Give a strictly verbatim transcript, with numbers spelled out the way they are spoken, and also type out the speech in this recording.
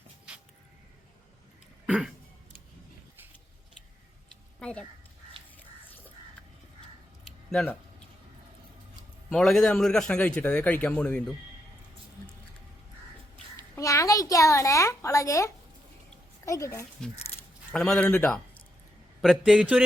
മധുരം. ഇതാണ്ടോ മുളക്. ഇത് നമ്മളൊരു കഷ്ണം കഴിച്ചിട്ട് അത് കഴിക്കാൻ പോണു വീണ്ടും. ഞാൻ കഴിക്കാൻ പോണേ മുളക് കഴിക്കട്ടെ. നല്ല മധുരം ഉണ്ട് കേട്ടാ. പ്രത്യേകിച്ച് ഒരു.